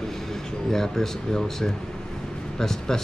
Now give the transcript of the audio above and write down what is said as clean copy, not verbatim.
Yeah, basically I would say best.